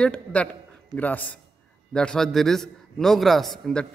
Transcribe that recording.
That grass. That's why there is no grass in that.